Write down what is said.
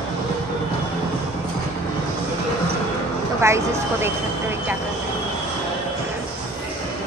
तो गाइस इसको देख सकते हो क्या कर रहा है।